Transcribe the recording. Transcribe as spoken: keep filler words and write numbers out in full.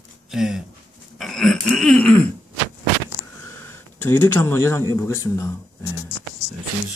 예. 저는 이렇게 한번 예상해 보겠습니다. 예.